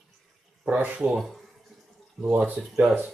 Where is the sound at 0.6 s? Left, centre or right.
Right.